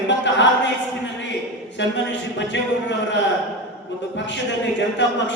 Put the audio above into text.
86ನೇ ಇಸ್ವಿನಲ್ಲಿ ಸನ್ಮಾನ್ಯ ಶ್ರೀ ಬಚ್ಚೇಗೌಡರವರ ಒಂದು ಪಕ್ಷದಲ್ಲಿ, ಜನತಾ ಪಕ್ಷ.